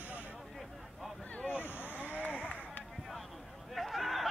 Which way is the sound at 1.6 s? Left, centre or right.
Left.